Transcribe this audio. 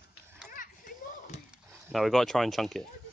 Now we've got to try and chunk it.